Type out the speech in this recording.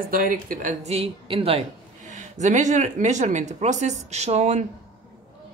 Direct، تبقى دي indirect. The measurement process shown.